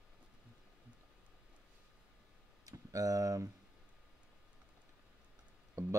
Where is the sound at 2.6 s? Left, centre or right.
Right.